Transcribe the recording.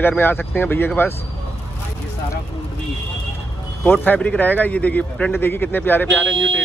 नगर में आ सकते हैं भैया के पास। ये सारा कोट भी है, कोट फैब्रिक रहेगा। ये देखिए प्रिंट देखिए कितने प्यारे प्यारे न्यू।